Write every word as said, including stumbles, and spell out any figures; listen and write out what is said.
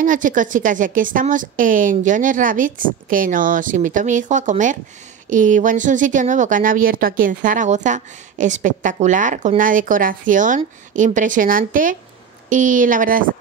Bueno, chicos, chicas, y aquí estamos en Johnny Rabbits, que nos invitó mi hijo a comer. Y bueno, es un sitio nuevo que han abierto aquí en Zaragoza, espectacular, con una decoración impresionante. Y la verdad